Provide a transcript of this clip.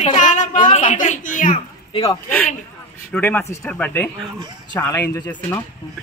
ఇగో today మా sister birthday, చాలా enjoy చేస్తున్నాం.